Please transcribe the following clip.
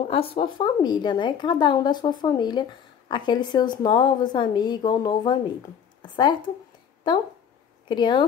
A sua família, né? Cada um da sua família, aqueles seus novos amigos ou novo amigo, tá certo? Então, criança.